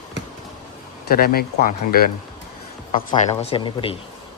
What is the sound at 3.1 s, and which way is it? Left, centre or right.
Speech, centre.